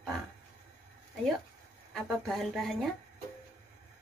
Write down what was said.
Ayo, apa bahan-bahannya?